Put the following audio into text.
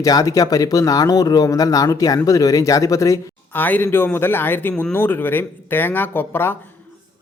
ജാതിക്ക പരിപ്പ് 400 രൂപ മുതൽ 450 രൂപ വരെയും, ജാതിപത്രി 1000 രൂപ മുതൽ 1300 രൂപ വരെയും, തേങ്ങ കൊപ്ര.